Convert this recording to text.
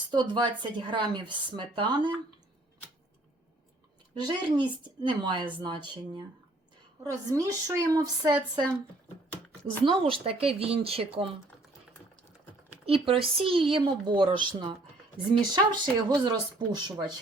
120 грамів сметани. Жирність не має значення. Розмішуємо все це знову ж таки вінчиком і просіюємо борошно, змішавши його з розпушувачем.